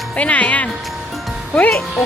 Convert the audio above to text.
ไปไหนอ่ะ เฮ้ยโอ้